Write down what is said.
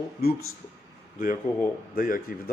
Людство, до якого деякі.